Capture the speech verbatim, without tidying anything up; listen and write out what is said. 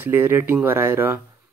Rating गराएर।